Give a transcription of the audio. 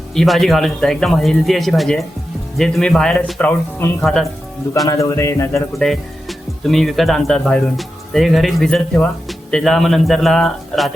ही भाजी घालू शकता. एकदम हेल्दी अशी भाजी आहे. जे तुम्ही बाहेर स्प्राऊट म्हणून खातात दुकानात वगैरे, नाहीतर कुठे तुम्ही विकत आणतात बाहेरून, तर हे घरीच भिजत ठेवा. त्याला मग नंतरला रात्री.